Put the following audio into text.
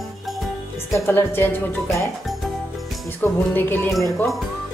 इसका colour change हो चुका है। इसको भूनने के लिए मेरे को।